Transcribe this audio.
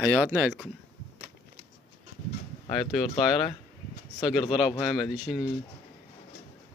تحياتنا لكم. هاي طيور طايرة، صقر ضربها ما أدري شنو.